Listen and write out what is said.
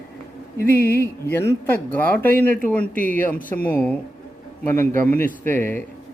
ఇది ఎంత ఘాటైనటువంటి అంశమో మనం గమనిస్తే,